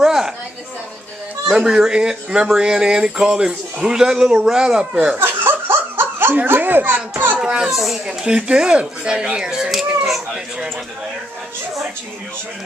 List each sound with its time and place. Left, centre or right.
0.0 s a sound: centre
1.5 s speech: centre
5.1 s laughter: right
6.4 s a child's voice: right
7.3 s a child's voice: centre